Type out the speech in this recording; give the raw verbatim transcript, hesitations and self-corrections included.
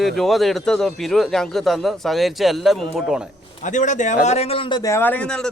രൂപ എടുത്ത് പിരിവ് ഞങ്ങൾക്ക് തന്ന് സഹകരിച്ച് എല്ലാം മുമ്പോട്ട് പോണേ. അതിവിടെ ദേവാലയങ്ങളുണ്ട്. ദേവാലയങ്ങൾ.